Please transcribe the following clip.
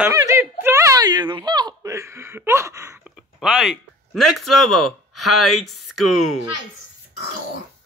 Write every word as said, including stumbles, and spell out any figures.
I'm gonna die in the mall. Right, next level, high school. High school.